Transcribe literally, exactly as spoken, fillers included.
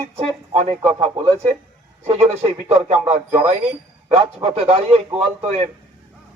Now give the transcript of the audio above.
দিচ্ছে, অনেক কথা বলেছে, সেই জন্য সেই বিতর্কে আমরা জড়াইনি। রাজপথে দাঁড়িয়ে গোয়ালতোড়ের।